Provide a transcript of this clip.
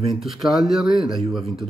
Juventus Cagliari, la Juve ha vinto.